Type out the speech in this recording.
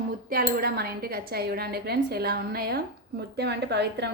ముత్యాలు కూడా మన ఇంటికి వచ్చాయి చూడండి ఫ్రెండ్స్, ఎలా ఉన్నాయో. ముత్యం అంటే పవిత్రం.